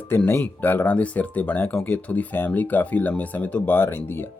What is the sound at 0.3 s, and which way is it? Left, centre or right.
Speech, left.